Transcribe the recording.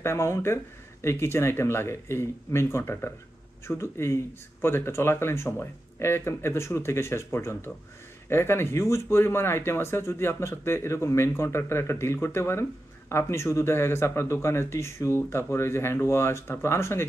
অ্যামাউন্টের এই kitchen item লাগে এই মেইন কন্ট্রাক্টরের, শুধু এই প্রজেক্টটা চলাকালীন সময় এত শুরু থেকে শেষ পর্যন্ত। এখানে হিউজ পরিমাণে আইটেম আছে। যদি আপনার সাথে এরকম মেইন কন্ট্রাক্টর একটা ডিল করতে পারেন, আপনি শুধু দেখা গেছে আপনার দোকানে টিস্যু, তারপরে যে হ্যান্ড ওয়াশ, তারপর আনুষঙ্গিক।